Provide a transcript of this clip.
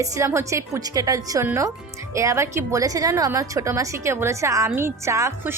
এসেছিলাম হচ্ছে এই পুচকেটার জন্য। এ আবার কি বলেছে জানো, আমার ছোটো মাসিকে বলেছে আমি যা খুশি।